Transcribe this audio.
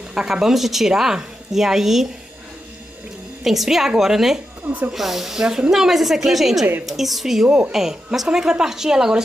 Acabamos de tirar e aí tem que esfriar agora, né? Como seu pai? Não, mas isso aqui, gente, esfriou, é. Mas como é que vai partir ela agora?